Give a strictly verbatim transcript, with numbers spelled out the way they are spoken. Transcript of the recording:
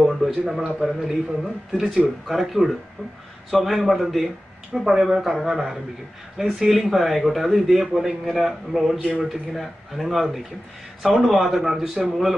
കൊണ്ടുവച്ച് നമ്മൾ ആ പറയുന്ന ലീഫ് ഒന്ന് തിരിച്ചു വിടും, കറക്കി വിടും. അപ്പം സ്വാഭാവികമായിട്ട് എന്ത് ചെയ്യും, അപ്പോൾ പഴയ പോലെ കറങ്ങാൻ ആരംഭിക്കും. അല്ലെങ്കിൽ സീലിംഗ് ഫാൻ ആയിക്കോട്ടെ, അത് ഇതേപോലെ ഇങ്ങനെ നമ്മൾ ഓൺ ചെയ്യുമ്പോഴത്തേക്ക് ഇങ്ങനെ അനങ്ങാതെ നിൽക്കും, സൗണ്ട് മാത്രം കാണും, ജസ്റ്റ് മൂളൽ.